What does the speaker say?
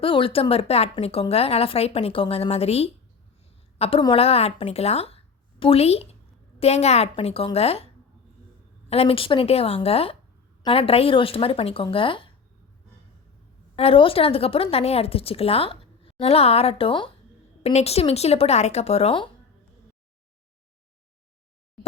உளுத்தம்பருப்பு ஆட் பண்ணிக்கோங்க. நல்லா ஃப்ரை பண்ணிக்கோங்க அந்த மாதிரி. அப்புறம் மிளகா ஆட் பண்ணிக்கலாம். புளி, தேங்காய் ஆட் பண்ணிக்கோங்க. நல்லா மிக்ஸ் பண்ணிகிட்டே வாங்க. நல்லா ட்ரை ரோஸ்ட் மாதிரி பண்ணிக்கோங்க. நல்லா ரோஸ்ட் ஆனதுக்கப்புறம் தனியாக எடுத்து வச்சுக்கலாம். நல்லா ஆறட்டும். இப்போ நெக்ஸ்ட்டு மிக்சியில் போட்டு அரைக்க போகிறோம். இப்போ